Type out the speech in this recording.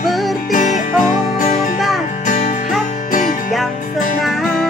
Seperti obat hati yang senang.